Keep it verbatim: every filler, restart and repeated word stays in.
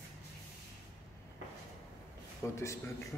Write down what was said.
For this bedroom.